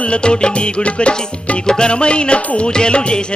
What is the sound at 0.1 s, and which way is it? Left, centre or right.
Music, left.